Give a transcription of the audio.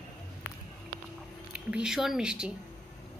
ভীষণ মিষ্টি।